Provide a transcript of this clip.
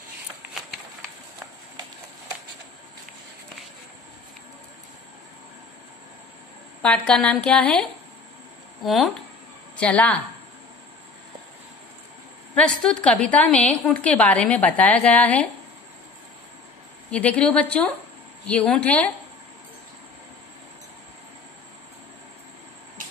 पाठ का नाम क्या है? ऊंट चला। प्रस्तुत कविता में ऊंट के बारे में बताया गया है। ये देख रहे हो बच्चों, ये ऊंट है।